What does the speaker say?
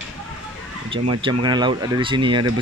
Macam-macam makanan laut ada di sini. Ada.